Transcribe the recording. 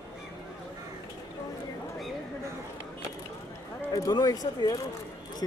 अरे दोनों एक साथ है यार।